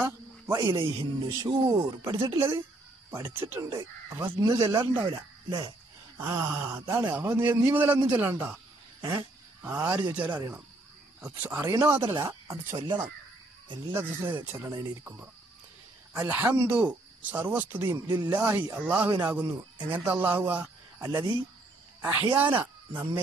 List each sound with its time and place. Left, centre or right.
0.0 s speech: centre